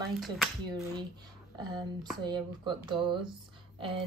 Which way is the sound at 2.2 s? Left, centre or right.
Centre.